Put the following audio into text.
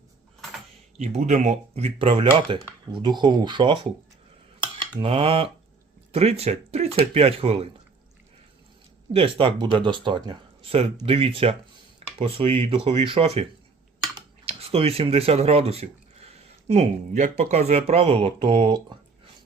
І будемо відправляти в духову шафу на 30-35 хвилин. Десь так буде достатньо. Все, дивіться по своїй духовій шафі. 180 градусів. Ну, як показує правило, то.